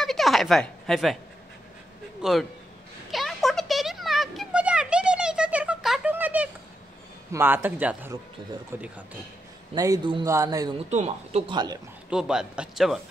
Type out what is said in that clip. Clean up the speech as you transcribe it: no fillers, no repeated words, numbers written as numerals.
अभी तो। Hi fi hi fi good. क्या गुड तेरी माँ की, मुझे हड्डी दे नहीं तो तेरे को काटूंगा देख। माँ तक जाता, रुक तो तेरे को दिखाता हूँ। नहीं दूंगा नहीं दूंगा, तू माँ तू खा ले माँ, तू बात अच्छा बात।